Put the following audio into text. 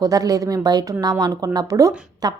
కుదరలేదు, మేము బయట ఉన్నాము అనుకున్నప్పుడు.